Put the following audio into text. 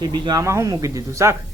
બીજું આમાં શું મૂકી દીધું? શાક.